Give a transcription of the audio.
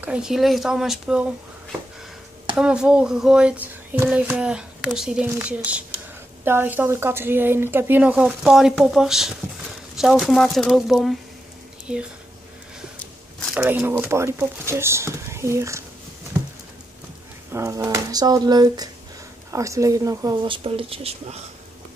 Kijk, hier ligt al mijn spul. Helemaal vol gegooid. Hier liggen dus die dingetjes. Daar ligt al de categorie 1. Ik heb hier nog wat partypoppers. Zelfgemaakte rookbom. Hier. Daar liggen nog wat partypoppertjes. Hier. Maar is altijd leuk. Achter liggen nog wel wat spulletjes, maar...